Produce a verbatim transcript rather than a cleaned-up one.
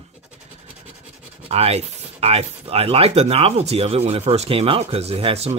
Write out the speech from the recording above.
I, I, I liked the novelty of it when it first came out because it had some